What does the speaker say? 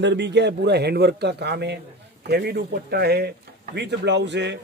अंदर भी क्या है, पूरा हैंडवर्क का काम है, हेवी दुपट्टा है, विथ ब्लाउज है।